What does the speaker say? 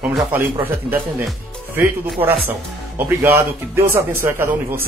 Como já falei, um projeto independente, feito do coração. Obrigado, que Deus abençoe a cada um de vocês.